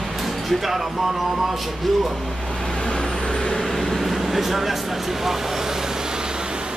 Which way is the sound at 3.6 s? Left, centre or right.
Centre.